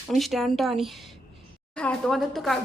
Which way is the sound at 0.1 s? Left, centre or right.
Centre.